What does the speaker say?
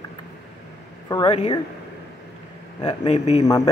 For right here, that may be my